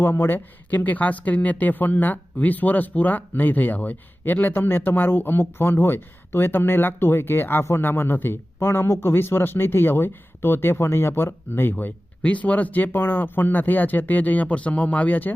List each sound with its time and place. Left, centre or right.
0.0 s speech: left
0.3 s speech: left